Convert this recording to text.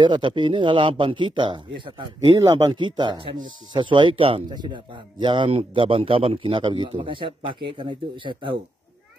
Tapi ini lampan kita. Iya, saya tahu. Ini lampan kita. Saya mengerti. Sesuaikan. Saya sudah paham. Jangan gaban-gaban kinaka begitu. Makanya saya pakai karena itu saya tahu.